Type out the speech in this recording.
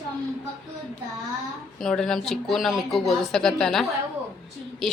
ನೋಡ್ರಿ, ನಮ್ಮ ಚಿಕ್ಕು ನಮ್ಮ ಇಕ್ಕು ಓದಿಸಕತ್ತಾನ.